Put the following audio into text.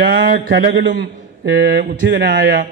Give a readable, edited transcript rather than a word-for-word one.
എല്ലാ കലകളും ഉദ്ധിതനായ.